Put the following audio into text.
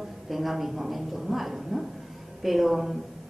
tenga mis momentos malos, ¿no? Pero.